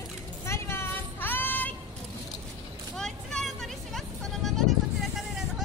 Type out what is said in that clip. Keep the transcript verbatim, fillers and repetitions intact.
参ります。はい。もう一枚お撮りします。そのままでこちらカメラの方。